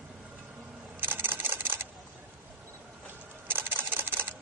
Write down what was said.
(no speech)